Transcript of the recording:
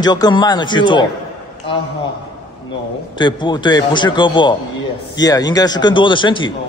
你就要更慢的去做。 No。对，不对，不是胳膊。 Yes。 Yeah，应该是更多的身体。